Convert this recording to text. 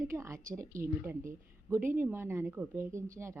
ఆశ్చర్యం ఏమిటంటే గుడి నిర్మాణానికి ఉపయోగించిన.